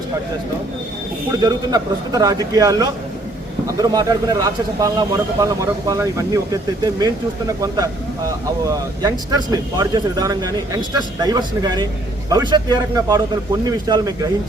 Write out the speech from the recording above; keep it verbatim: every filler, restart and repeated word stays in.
Start చేస్తాం. ఇప్పుడు జరుగుతున్న ప్రస్తుత రాజకీయాల్లో అందరూ మాట్లాడుకునే రాక్షస పాలన, మరొక పాలన, మరొక పాలన, ఇవన్నీ ఒక ఎత్తు అయితే, మేము చూస్తున్న కొంత యంగ్స్టర్స్ని పాడు చేసే విధానం కానీ, యంగ్స్టర్స్ డైవర్షన్ కానీ, భవిష్యత్తు ఏ రకంగా పాడవుతున్న కొన్ని విషయాలు మేము గ్రహించి.